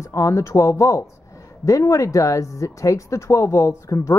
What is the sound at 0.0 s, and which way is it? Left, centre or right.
Speech, left.